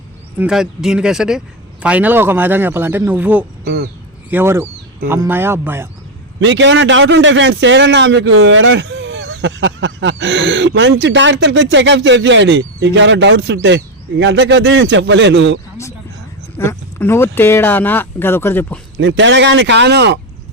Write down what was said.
ఇంకా దీనికైతే ఫైనల్గా ఒక మైదానం చెప్పాలంటే నువ్వు ఎవరు, అమ్మాయా అబ్బాయా? మీకేమైనా డౌట్ ఉంటే ఫ్రెండ్స్, ఏదన్నా మీకు మంచి డాక్టర్కి వచ్చి చెకప్ చేపియండి. ఇంకేమైనా డౌట్స్ ఉంటే. ఇంకంతకొద్ది నేను చెప్పలేను. నువ్వు తేడానా గదొకటి చెప్పు. నేను తేడాగాని కాను.